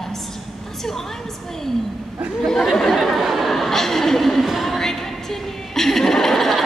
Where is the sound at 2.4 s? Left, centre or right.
Centre.